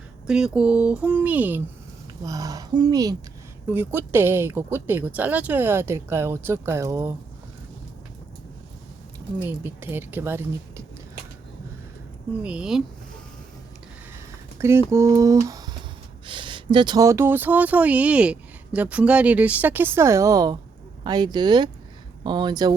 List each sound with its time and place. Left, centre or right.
0.3 s speech: centre
9.4 s speech: centre
12.4 s speech: centre
14.6 s speech: centre
15.4 s a sound: centre
16.2 s speech: centre